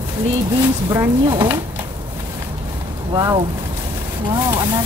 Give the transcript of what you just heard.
Leggings brand new, oh. Wow. Wow, another.